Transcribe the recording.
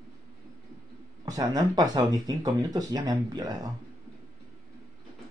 O sea, no han pasado ni 5 minutos y ya me han violado.